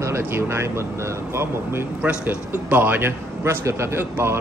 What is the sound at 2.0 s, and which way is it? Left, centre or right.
A man's voice, right.